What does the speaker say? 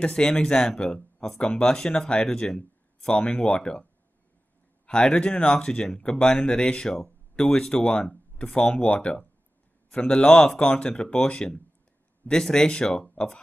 The same example of combustion of hydrogen forming water. Hydrogen and oxygen combine in the ratio 2:1 to form water. From the law of constant proportion, this ratio of